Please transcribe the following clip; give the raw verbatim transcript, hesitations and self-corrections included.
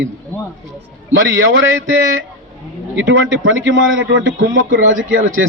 మరి ఎవరైతే ఇటువంటి పనికిమాలినటువంటి కుమ్మక్కు రాజకీయాలు చేస్తారో.